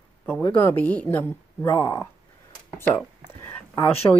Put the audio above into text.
But we're going to be eating them raw. So I'll show